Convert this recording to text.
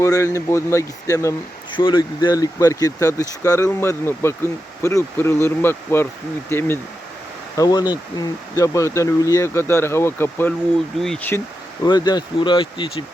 Moralini bozmak istemem. Şöyle güzellik var ki tadı çıkarılmaz mı? Bakın pırıl pırıl ırmak var, suyu temiz. Havanın sabahtan öğleye kadar hava kapalı olduğu için, öğleden sonra açtığı için.